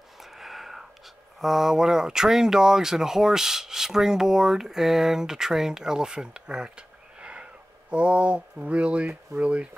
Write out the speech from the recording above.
What else? Trained dogs and a horse, springboard, and the Trained Elephant Act. All really, really